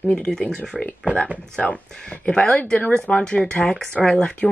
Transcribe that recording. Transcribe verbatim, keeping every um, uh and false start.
me to do things for free for them. So if I like didn't respond to your text or I left you